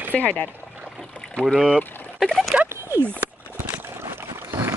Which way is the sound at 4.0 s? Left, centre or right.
Right.